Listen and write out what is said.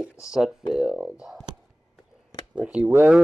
Sudfeld. Ricky Williams.